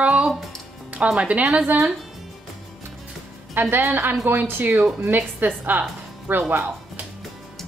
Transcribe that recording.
Throw all my bananas in, and then I'm going to mix this up real well.